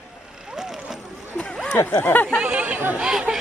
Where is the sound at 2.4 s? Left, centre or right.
Centre.